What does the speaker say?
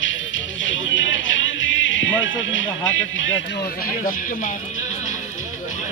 मैं सोच हाथ।